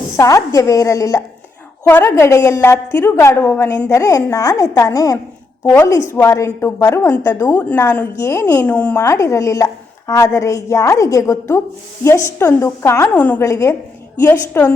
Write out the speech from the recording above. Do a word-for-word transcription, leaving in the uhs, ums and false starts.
ಸಾಧ್ಯವೇ ಇರಲಿಲ್ಲ. ಹೊರಗಡೆಯೆಲ್ಲ ತಿರುಗಾಡುವವನೆಂದರೆ ನಾನೇ ತಾನೇ. ಪೊಲೀಸ್ ವಾರೆಂಟು ಬರುವಂಥದ್ದು ನಾನು ಏನೇನೂ ಮಾಡಿರಲಿಲ್ಲ. ಆದರೆ ಯಾರಿಗೆ ಗೊತ್ತು, ಎಷ್ಟೊಂದು ಕಾನೂನುಗಳಿವೆ, ಎಷ್ಟೊಂದು.